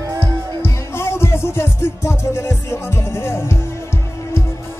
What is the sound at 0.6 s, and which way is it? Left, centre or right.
Music, left.